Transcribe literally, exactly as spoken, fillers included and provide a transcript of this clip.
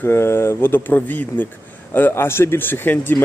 е, водопровідник, е, а ще більше handyman.